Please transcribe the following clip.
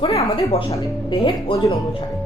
করে আমাদের বসালেন দেহের ওজন অনুসারে।